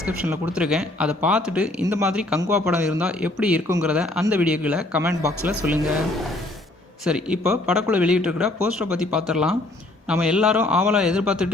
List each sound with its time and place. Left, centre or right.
0.0 s speech: centre
7.0 s speech: centre